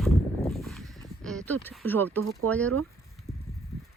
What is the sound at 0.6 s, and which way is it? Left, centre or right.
Clip-clop, centre.